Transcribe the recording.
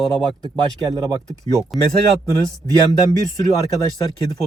Baktık, başka yerlere baktık, yok. Mesaj attınız. DM'den bir sürü arkadaşlar kedi.